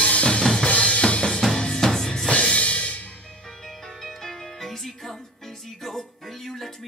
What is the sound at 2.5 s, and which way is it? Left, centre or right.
Music, left.